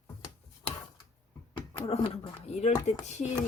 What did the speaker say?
끓어오는 거. 이럴 때.